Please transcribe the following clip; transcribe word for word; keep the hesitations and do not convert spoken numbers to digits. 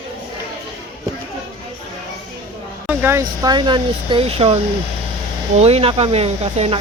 Guys, Tainan Station. Uwi na kami kasi na.